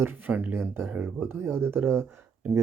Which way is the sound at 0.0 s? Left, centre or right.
Right.